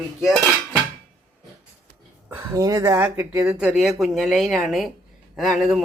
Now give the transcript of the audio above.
മീനിതാ കിട്ടിയത് ചെറിയ കുഞ്ഞലൈനാണ്. അതാണിത്.